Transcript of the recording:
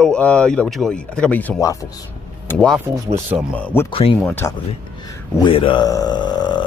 You know what you gonna eat? I think I'm gonna eat some waffles. Waffles with some whipped cream on top of it, with